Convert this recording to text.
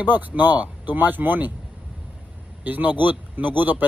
Bucks? No, too much money. It's no good, no good.